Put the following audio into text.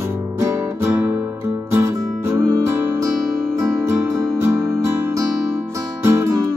(no speech)